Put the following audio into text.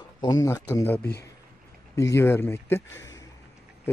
Onun hakkında bir bilgi vermekti.